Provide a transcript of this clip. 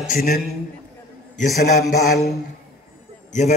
ችንን የሰላም በዓል።